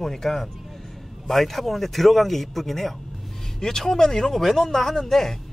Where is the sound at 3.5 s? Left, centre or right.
Centre.